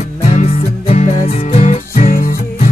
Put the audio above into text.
Madison the best girl, she.